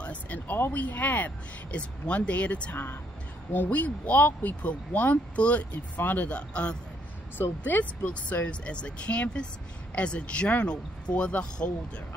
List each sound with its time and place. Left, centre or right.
0.0 s speech: left